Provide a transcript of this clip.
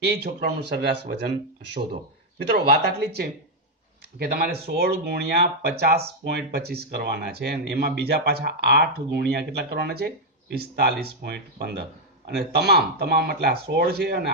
એ છોકરાનું સરેરાશ વજન શોધો. મિત્રો, વાત આટલી જ છે કે તમારે 16 ગુણ્યા 50.25 કરવાના છે અને એમાં બીજા પાછા 8 ગુણ્યા કેટલા કરવાના છે? 45.15. અને તમામ, તમામ એટલે આ 16 છે અને